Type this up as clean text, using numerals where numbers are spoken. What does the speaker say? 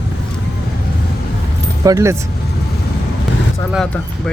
पडलेच. चला आता.